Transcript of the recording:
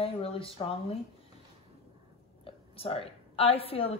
Really strongly. Sorry. I feel the